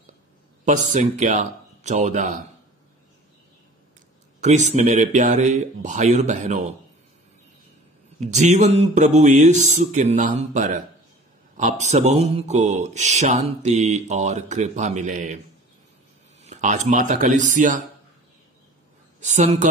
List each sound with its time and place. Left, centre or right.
0.7 s speech: right
4.4 s speech: right
8.2 s speech: right
16.4 s speech: right
19.1 s a woman's voice: right